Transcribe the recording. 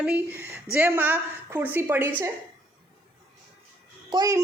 ની જેમ આ ખુરશી પડી છે. કોઈ.